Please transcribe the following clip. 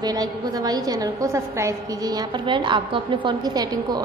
Bell icon को दबाइए, channel को सब्सक्राइब कीजिए। यहाँ पर फ्रेंड आपको अपने फ़ोन की सेटिंग को